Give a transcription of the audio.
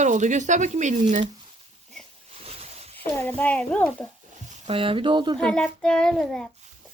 Oldu. Göster bakayım elini. Şöyle bayağı bir oldu. Bayağı bir doldurdun. Parlattığını da yaptım.